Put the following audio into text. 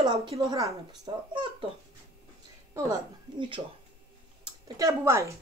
В кілограми поставила. Ото. Ну ладно, нічого. Таке буває.